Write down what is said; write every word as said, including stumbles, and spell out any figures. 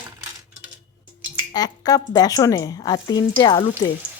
এক কাপ বেসনে আর তিনটে আলুতে।